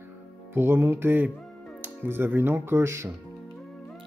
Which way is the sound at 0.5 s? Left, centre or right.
Centre.